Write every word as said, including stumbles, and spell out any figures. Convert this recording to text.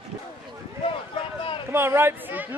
Come on, Ripes.